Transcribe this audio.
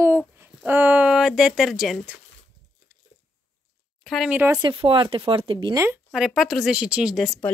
Detergent, care miroase foarte, foarte bine. Are 45 de spălări.